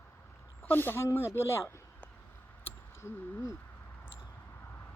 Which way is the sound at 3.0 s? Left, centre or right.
Left.